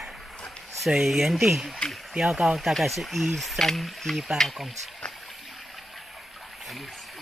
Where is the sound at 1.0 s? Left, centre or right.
Centre.